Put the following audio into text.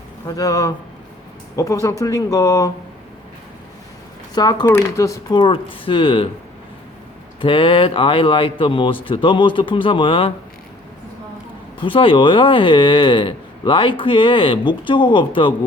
가자. 어법상 틀린 거. Soccer is the sport that I like the most. The most 품사 뭐야? 부사여야 해. Like에 목적어가 없다고.